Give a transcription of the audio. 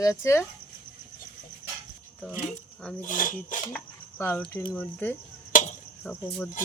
গেছে, তো আমি দিয়ে দিচ্ছি পাউরুটির মধ্যে সব উপর।